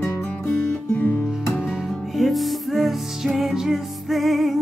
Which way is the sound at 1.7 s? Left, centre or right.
Centre.